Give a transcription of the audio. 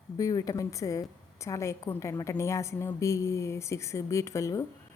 B vitamins చాలా ఎక్కువ ఉంటాయి అన్నమాట. Niacin, B6, B12.